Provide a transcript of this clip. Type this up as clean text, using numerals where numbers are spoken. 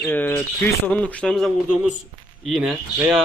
Tüy sorunlu kuşlarımıza vurduğumuz iğne veya